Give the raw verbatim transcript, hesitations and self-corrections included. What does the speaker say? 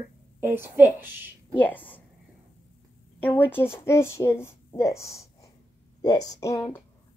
Is fish. Yes. And which is fish is this. This. And